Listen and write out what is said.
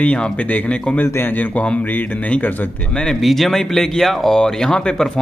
यहाँ पे देखने को मिलते हैं जिनको हम रीड नहीं कर सकते। मैंने BGMI play किया और यहाँ पे परफॉर्म।